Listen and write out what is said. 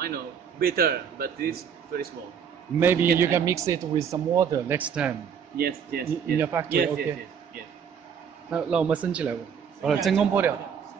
I know, better, but this very small. Maybe you can mix it with some water next time. Yes. In your factory, okay. Yes. 那我们升起来吧，好了，真空破掉。